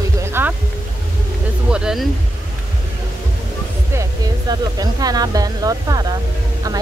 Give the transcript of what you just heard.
We're going up this wooden staircase that looking kind of bent. Lord Father, am I